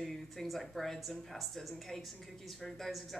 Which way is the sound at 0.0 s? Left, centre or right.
Centre.